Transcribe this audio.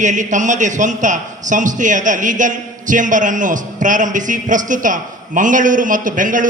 ತಮ್ಮದೇ ಸ್ವಂತ ಸಂಸ್ಥೆಯಾದ ಲೀಗಲ್ ಚೇಂಬರ್ ಅನ್ನು ಪ್ರಾರಂಭಿಸಿ ಪ್ರಸ್ತುತ ಮಂಗಳೂರು ಮತ್ತು ಬೆಂಗಳೂರು.